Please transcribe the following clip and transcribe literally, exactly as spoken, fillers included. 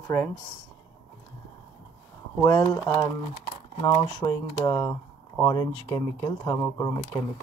Friends, well, I'm now showing the orange chemical, thermochromic chemical.